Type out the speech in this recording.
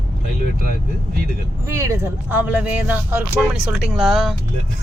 Railway track, வீடுகள். வீடுகள், அவ்வளவே தான். அவருக்கு ஃபோன் பண்ணி சொல்லிட்டீங்களா? இல்லை.